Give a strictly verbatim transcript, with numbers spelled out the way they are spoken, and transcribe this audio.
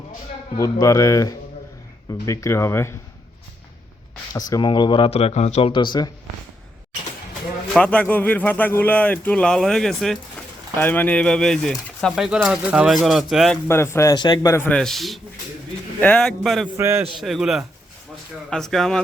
বুধবারে বিক্রি হবে। আজকে মঙ্গলবার রাত্রে এখনো চলতেছে। পাতাকপির পাতাগুলা একটু লাল হয়ে গেছে, তাই মানে এইভাবে এই যে সাফাই করা হচ্ছে। সাফাই করা হচ্ছে। একবারে ফ্রেশ, একবারে ফ্রেশ, একবারে ফ্রেশ এগুলা। আজকে আমার।